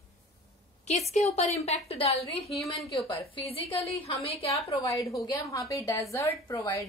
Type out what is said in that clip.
किसके ऊपर इंपैक्ट डाल रही है? ह्यूमन के ऊपर। फिजिकली हमें क्या प्रोवाइड हो गया वहां पे? Desert provide.